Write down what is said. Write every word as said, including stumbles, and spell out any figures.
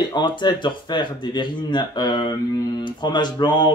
En tête de refaire des verrines euh, fromage blanc.